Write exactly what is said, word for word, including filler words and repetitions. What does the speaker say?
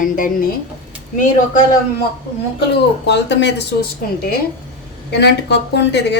అన్నీ. మీరు ఒకవేళ మొ- ముక్కలు కొలత మీద చూసుకుంటే, ఎలాంటి కప్పు ఉంటుంది.